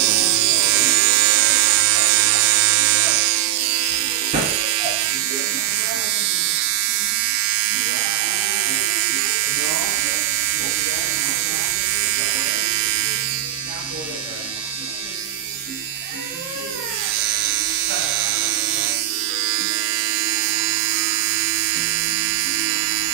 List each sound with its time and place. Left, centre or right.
0.0 s electric shaver: right
7.3 s electric shaver: right
12.2 s electric shaver: right
17.2 s electric shaver: right
20.2 s electric toothbrush: right